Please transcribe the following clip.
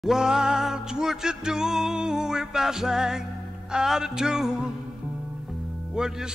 What would you do if I sang out of tune? Would you